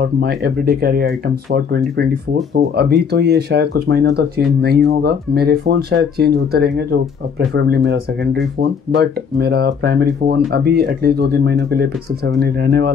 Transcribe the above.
My everyday carry items for 2024। तो अभी तो ये शायद कुछ महीनों तक चेंज नहीं होगा, मेरे फ़ोन शायद चेंज होते रहेंगे, जो प्रेफरेबली मेरा secondary phone, but मेरा प्राइमरी फ़ोन अभी एटलीस्ट 2-3 महीनों के लिए पिक्सल 7 ही रहने वाला।